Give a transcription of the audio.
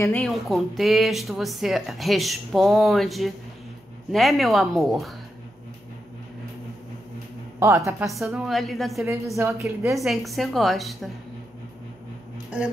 Nenhum contexto, você responde, né, meu amor? Ó, tá passando ali na televisão aquele desenho que você gosta.